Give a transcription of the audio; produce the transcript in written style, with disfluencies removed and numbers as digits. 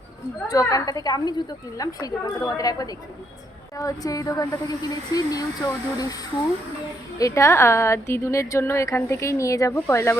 দোকানটা থেকে আমি জুতো কিনলাম, সেই দোকানটা তোমাদের একবার দেখিয়ে দিচ্ছি। এটা হচ্ছে এই দোকানটা থেকে কিনেছি, নিউ চৌধুরী শু। এটা দিদুনের জন্য এখান থেকেই নিয়ে যাব পয়লা।